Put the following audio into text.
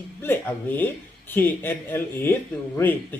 ဘျဲၣ်အဂ့ၢ် KNLA သုးရ့ၣ်